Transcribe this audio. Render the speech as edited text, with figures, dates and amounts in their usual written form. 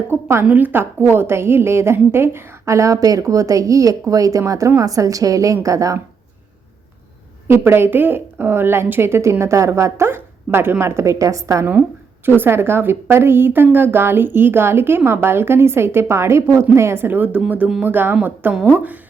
పనులు తక్కువ అవుతాయి, లేదంటే అలా పేరుకుపోతాయి. ఎక్కువ అయితే మాత్రం అసలు చేయలేం కదా. ఇప్పుడైతే లంచ్ అయితే తిన్న తర్వాత బట్టలు మడత పెట్టేస్తాను. చూసారుగా విపరీతంగా గాలి, ఈ గాలికే మా బాల్కనీస్ అయితే పాడైపోతున్నాయి అసలు, దుమ్ము దుమ్ముగా మొత్తము.